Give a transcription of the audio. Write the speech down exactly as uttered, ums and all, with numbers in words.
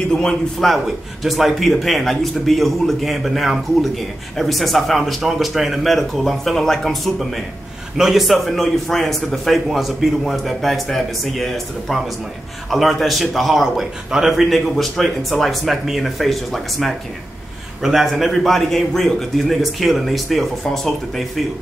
The one you fly with, just like Peter Pan. I used to be a hooligan, but now I'm cool again. Ever since I found a stronger strain of medical, I'm feeling like I'm Superman. Know yourself and know your friends, cause the fake ones will be the ones that backstab and send your ass to the promised land. I learned that shit the hard way. Thought every nigga was straight until life smacked me in the face just like a smack can. Realizing everybody ain't real, cause these niggas kill and they steal for false hope that they feel.